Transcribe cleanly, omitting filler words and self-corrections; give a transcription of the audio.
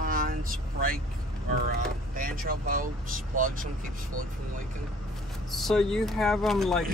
Lines, brake or banjo bolts, plugs them, keeps fluid from leaking. So you have them like